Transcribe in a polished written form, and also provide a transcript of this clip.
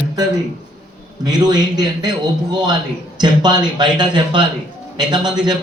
మీరు ఏంటి అంటే ఒప్పుకోవాలి, చెప్పాలి, బయట చెప్పాలి. ఎంతమంది?